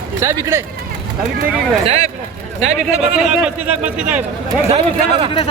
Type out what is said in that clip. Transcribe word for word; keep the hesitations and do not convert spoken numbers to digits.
साहेब इकडे, साहेब, साहेब इकडे बघा ना. मस्के साहेब, मस्के साहेब, साहेब इकडे बघा.